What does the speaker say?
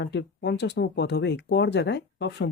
50তম পদ হবে এই কর জায়গায় সবসময়।